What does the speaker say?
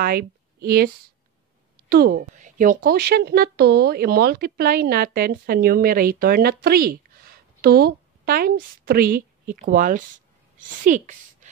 5 is 2. Yung quotient na 2, i-multiply natin sa numerator na 3. 2 times 3 equals 6.